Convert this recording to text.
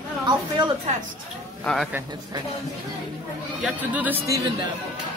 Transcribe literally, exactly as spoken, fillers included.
I'll fail a test. Oh, okay, it's fine. You have to do the Steven dab.